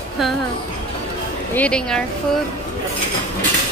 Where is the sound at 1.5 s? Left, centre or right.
Centre.